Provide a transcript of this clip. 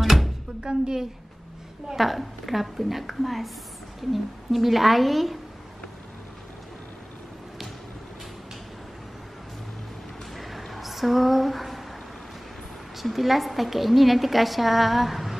Pegang dia tak berapa nak kemas. Okay, ni bilik air. So macam itulah setakat ini. Nanti Kak Syah.